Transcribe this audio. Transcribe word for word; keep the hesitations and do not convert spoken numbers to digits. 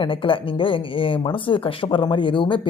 நினைக்கல. நீங்கள் என் என் மனசு கஷ்டப்படுற மாதிரி எதுவுமே.